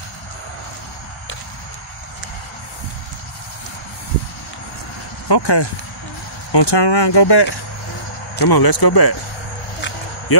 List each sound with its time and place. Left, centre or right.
5.3 s speech: left